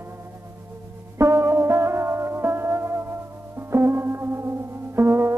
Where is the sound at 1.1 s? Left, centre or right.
Right.